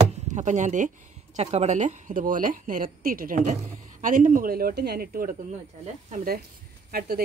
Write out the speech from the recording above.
അപ്പം ഞാൻ ദേ ചക്കപടൽ ഇതുപോലെ നിരത്തിയിട്ടിട്ടുണ്ട്. അതിന്റെ മുകളിലോട്ട് ഞാൻ ഇട്ട് കൊടുക്കുന്നത് വെച്ചാൽ നമ്മുടെ അടുത്തത്.